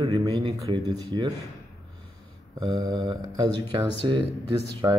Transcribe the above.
Remaining credit here. As you can see, this